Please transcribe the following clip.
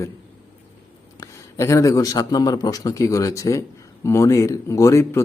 এখানে দেখুন 7 নম্বর প্রশ্ন কি করেছে, মনির গরিব।